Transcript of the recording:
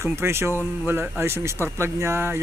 Compression, wala, ayos yung spark plug niya.